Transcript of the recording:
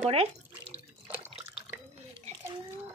করে।